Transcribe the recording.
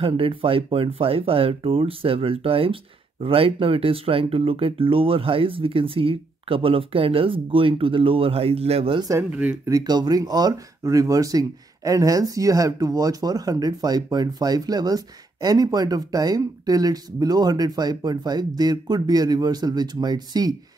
105.5, I have told several times. Right now it is trying to look at lower highs. We can see couple of candles going to the lower high levels and recovering or reversing, and hence you have to watch for 105.5 levels. Any point of time till it's below 105.5, there could be a reversal which might see.